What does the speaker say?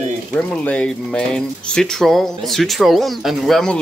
Remoulade Man. Citron. Citron. And remoulade.